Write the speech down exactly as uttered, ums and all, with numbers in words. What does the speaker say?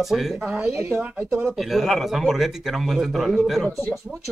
Sí. Ahí, ahí te va, ahí te va la Y le da la razón Borgetti, que era un buen centro delantero.